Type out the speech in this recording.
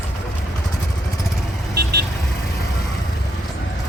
(no speech)